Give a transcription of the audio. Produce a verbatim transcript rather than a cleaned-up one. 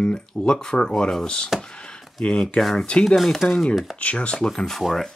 Look for autos. You ain't guaranteed anything. You're just looking for it.